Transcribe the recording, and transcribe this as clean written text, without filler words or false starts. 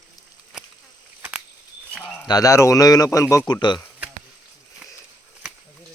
दादा, रोवणं येणं पण बघ कुठं.